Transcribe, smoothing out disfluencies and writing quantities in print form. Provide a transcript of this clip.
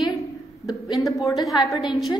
In the portal hypertension,